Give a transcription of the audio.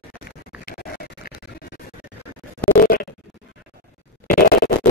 (no speech)